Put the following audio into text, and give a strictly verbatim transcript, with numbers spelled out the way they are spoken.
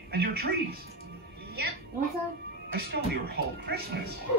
And your trees. Yep. You want some? I stole your whole Christmas.